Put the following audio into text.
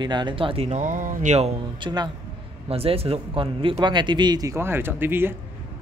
Vì là điện thoại thì nó nhiều chức năng mà dễ sử dụng. Còn ví dụ các bác nghe tivi thì các bác phải chọn tivi ấy.